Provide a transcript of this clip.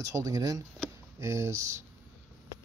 That's holding it in is